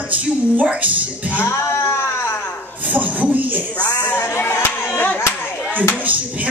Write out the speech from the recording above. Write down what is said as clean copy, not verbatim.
But you worship him for who he is. You worship him.